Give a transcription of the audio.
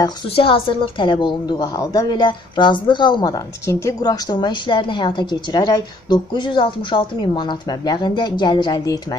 Xüsusi hazırlıq tələb olunduğu halda belə razılıq almadan tikinti quraşdırma işlərini həyata keçirərək 966 min manat məbləğində gəlir əldə etməli.